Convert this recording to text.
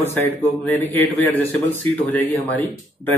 Side को, यानी 8 वे adjustable seat हो जाएगी हमारी।